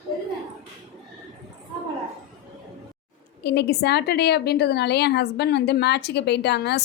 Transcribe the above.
இன்றைக்கி சாட்டர்டே அப்படின்றதுனால என் ஹஸ்பண்ட் வந்து மேட்சுக்கு போயிட்டாங்க.